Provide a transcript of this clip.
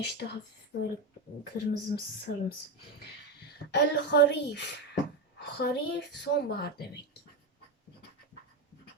İşte hafif böyle kırmızımsı sarımsı. El harif. Harif sonbahar demek.